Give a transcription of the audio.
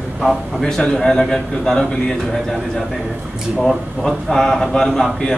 आप हमेशा जो है अलग अलग किरदारों के लिए जो है जाने जाते हैं और बहुत हर बार में आपकी।